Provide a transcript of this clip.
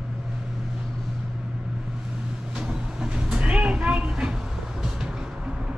上へ参ります。